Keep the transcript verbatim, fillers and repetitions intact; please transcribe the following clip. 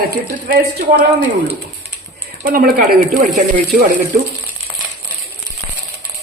അരച്ചിട്ട് ടേസ്റ്റ് കുറവെന്നേ ഉള്ളൂ. അപ്പം നമ്മൾ കടുകിട്ടു, വെളിച്ചെണ്ണ ഒഴിച്ചു, കടുകിട്ടു.